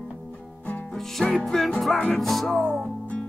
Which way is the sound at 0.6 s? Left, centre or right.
Left.